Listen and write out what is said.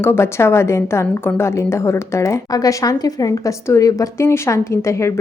ಬಚಾವಾದೆ ಅಂತ ಅನ್ಕೊಂಡು ಅಲ್ಲಿಂದ ಹೊರಡ್ತಾಳೆ. ಆಗ ಶಾಂತಿ ಫ್ರೆಂಡ್ ಕಸ್ತೂರಿ ಬರ್ತೀನಿ ಶಾಂತಿ ಅಂತ ಹೇಳ್ಬಿಟ್ಟು.